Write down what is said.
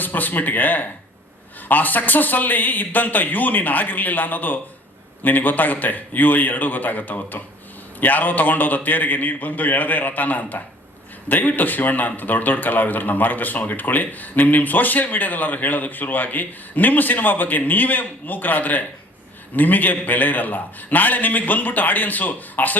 Press ಮೀಟ್ಗೆ. ಆ success ಅಲ್ಲಿ ಇದ್ದಂಥ ಯು ನೀನು ಆಗಿರ್ಲಿಲ್ಲ ಅನ್ನೋದು ನಿನಗೆ ಗೊತ್ತಾಗುತ್ತೆ. You I ಎರಡೂ ಗೊತ್ತಾಗುತ್ತೆ ಅವತ್ತು. ಯಾರೋ ತಗೊಂಡೋದ ತೇರಿಗೆ ನೀನು ಬಂದು ಎಳೆದೆ ರಥನ ಅಂತ. ದಯವಿಟ್ಟು ಶಿವಣ್ಣ ಅಂತ ದೊಡ್ಡ ದೊಡ್ಡ ಕಲಾವಿದರನ್ನ ಮಾರ್ಗದರ್ಶನವಾಗಿ ಇಟ್ಕೊಳ್ಳಿ. ನಿಮ್ಮ ನಿಮ್ಮ ಸೋಷಿಯಲ್ ಮೀಡಿಯಾದಲ್ಲಾರು ಹೇಳೋದಕ್ಕೆ ಶುರುವಾಗಿ. ನಿಮ್ಮ ಸಿನಿಮಾ ಬಗ್ಗೆ ನೀವೇ ಮೂಕರಾದ್ರೆ ನಿಮಗೆ ಬೆಲೆ ಇರಲ್ಲ. ನಾಳೆ ನಿಮಗೆ ಬಂದ್ಬಿಟ್ಟು ಆಡಿಯನ್ಸು ಆ.